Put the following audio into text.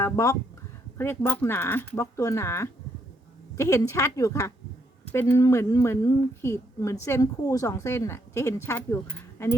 บล็อกเขาเรียกบล็อกหนาบล็อกตัวหนา จะเห็นชัดอยู่ค่ะ เป็นเหมือนขีดเหมือนเส้นคู่สองเส้นน่ะ จะเห็นชัดอยู่ อันนี้